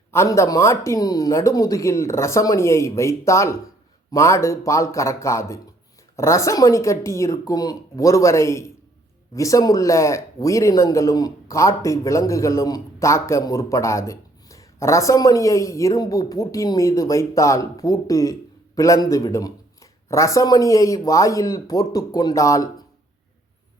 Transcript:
அந்த மாட்டின் நடுமுதுகில் ரசமணியை வைத்தால் மாடு பால் கறக்காது. ரசமணி கட்டியிருக்கும் ஒருவரை விஷமுள்ள உயிரினங்களும் காட்டு விலங்குகளும் தாக்க முற்படாது. ரசமணியை இரும்பு பூட்டின் மீது வைத்தால் பூட்டு பிளந்துவிடும். ரசமணியை வாயில் போட்டுக்கொண்டால்.